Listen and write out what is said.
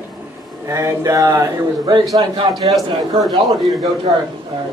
And it was a very exciting contest, and I encourage all of you to go to our